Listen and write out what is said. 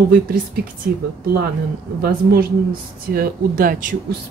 Новые перспективы, планы, возможность удачи, успеха.